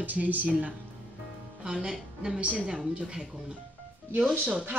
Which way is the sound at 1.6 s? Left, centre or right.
Centre.